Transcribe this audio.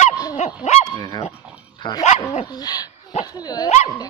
นี่ครับ ทาไข่ เหลือ